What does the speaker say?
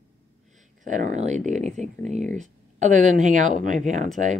Because I don't really do anything for New Year's other than hang out with my fiance.